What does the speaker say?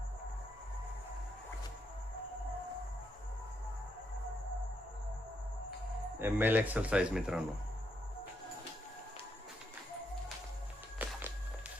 M L XL size मित्रांनो.